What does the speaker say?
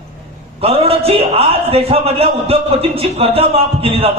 करोडोची आज देशामधल्या उद्योगपतींची कर्ज माफ केली जातात.